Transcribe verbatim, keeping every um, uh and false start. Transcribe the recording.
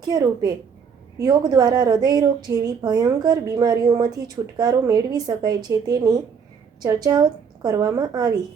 મુખ્ય રૂપે યોગ દ્વારા હૃદયરોગ જેવી ભયંકર બીમારીઓમાંથી છુટકારો મેળવી શકાય છે તેની ચર્ચાઓ કરવામાં આવી.